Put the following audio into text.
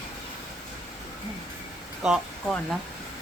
เกาะก่อนนะ